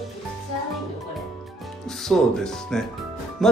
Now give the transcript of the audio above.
そうですね。ま